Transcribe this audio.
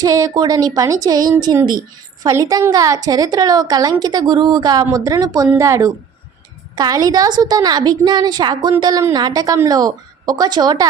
చేయకూడని పని చేయించింది. ఫలితంగా చరిత్రలో కళంకిత గురువుగా ముద్రను పొందాడు. కాళిదాసు తన అభిజ్ఞాన శాకుంతలం నాటకంలో ఒకచోట.